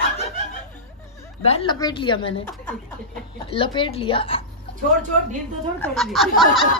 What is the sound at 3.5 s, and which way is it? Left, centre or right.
Speech, left.